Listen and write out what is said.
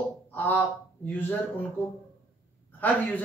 आप यूज़र उनको हर यूज़र।